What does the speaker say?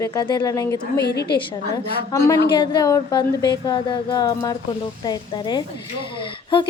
ಅದೆಲ್ಲ ನನಗೆ ತುಂಬ ಇರಿಟೇಷನ್. ಅಮ್ಮನಿಗೆ ಆದರೆ ಅವ್ರು ಬಂದು ಬೇಕಾದಾಗ ಮಾಡ್ಕೊಂಡು ಹೋಗ್ತಾ ಇರ್ತಾರೆ. ಓಕೆ.